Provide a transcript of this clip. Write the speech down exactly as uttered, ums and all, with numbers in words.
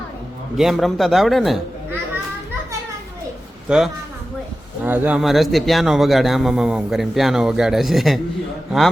Game રમતા તો આવડે ને? તો હા, જો અમારે રસ્તે પિયાનો વગાડે, આમ આમ આમ આમ કરીને પિયાનો વગાડે છે. આમ.